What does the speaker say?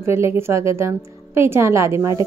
വീഡിയോയിലേക്ക് സ്വാഗതം. അപ്പോൾ ഈ ചാനൽ ആദ്യമായിട്ട്